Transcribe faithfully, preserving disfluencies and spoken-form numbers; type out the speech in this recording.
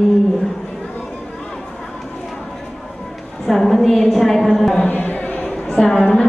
สามเณรชายพล สาม